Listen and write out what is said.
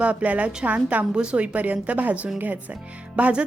आपल्याला छान तांबूस होईपर्यंत भाजून घ्यायचं आहे. भाजत.